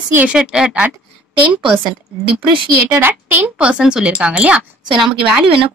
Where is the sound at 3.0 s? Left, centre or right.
Right.